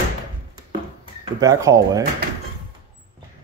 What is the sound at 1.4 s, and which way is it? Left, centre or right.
Speech, centre.